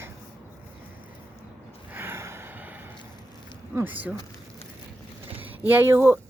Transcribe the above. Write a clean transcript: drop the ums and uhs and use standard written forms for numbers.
Ну, все. Я його.